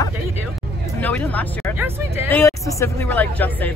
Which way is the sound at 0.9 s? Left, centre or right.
Centre.